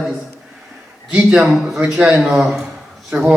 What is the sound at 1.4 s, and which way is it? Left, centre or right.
Speech, centre.